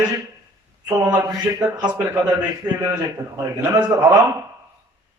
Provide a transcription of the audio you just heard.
Sonra onlar büyüyecekler, hasbelkader belki de evlenecekler. Ama evlenemezler, haram.